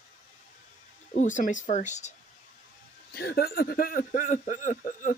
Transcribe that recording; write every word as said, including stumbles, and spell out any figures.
Ooh, somebody's first.